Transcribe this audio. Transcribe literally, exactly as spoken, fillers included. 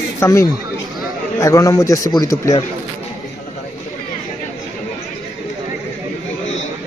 সামিম, এগারো নম্বর জার্সি পরিহিত প্লেয়ার।